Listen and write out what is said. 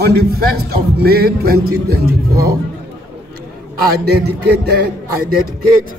On the 1st of May 2024, I dedicate.